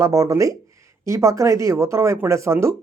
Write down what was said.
బాగుంటుంది. ఈ పక్కన ఇది ఉత్తరం వైపు ఉండే సందు.